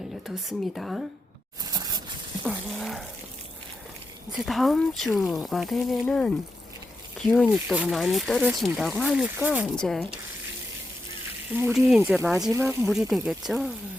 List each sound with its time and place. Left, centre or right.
0.3 s speech: centre
1.6 s a sound: centre
2.5 s speech: centre
4.3 s speech: centre
7.3 s speech: centre
11.5 s speech: centre